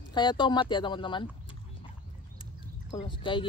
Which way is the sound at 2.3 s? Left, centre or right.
Centre.